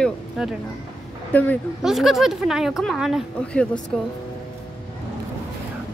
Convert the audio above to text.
No, they're not. Let's go to a different aisle. Come on. Okay, let's go.